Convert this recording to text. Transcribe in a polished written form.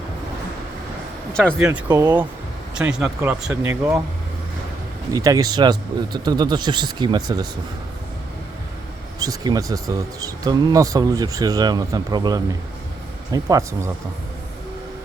Trzeba zdjąć koło, część nadkola przedniego. I tak jeszcze raz, to dotyczy wszystkich Mercedesów. Wszystkich Mercedesów to dotyczy. To non stop ludzie przyjeżdżają na ten problem i płacą za to.